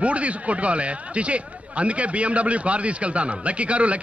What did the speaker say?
బూడు తీసుకు కొట్టుకోవాలి చిచి. అందుకే BMW car తీసుకెళ్తాను. Lucky car, lucky.